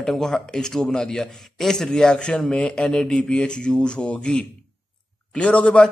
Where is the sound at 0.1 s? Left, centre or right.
Centre.